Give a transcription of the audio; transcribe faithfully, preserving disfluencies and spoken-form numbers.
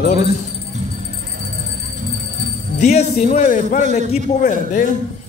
diecinueve para el equipo verde.